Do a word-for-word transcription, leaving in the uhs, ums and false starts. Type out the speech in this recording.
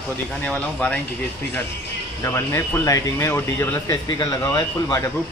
आपको दिखाने वाला हूँ बारह इंच के स्पीकर डबल में, फुल लाइटिंग में और डीजे प्लस का स्पीकर लगा हुआ है, full water proof.